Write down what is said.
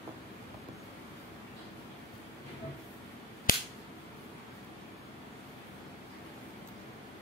(no speech)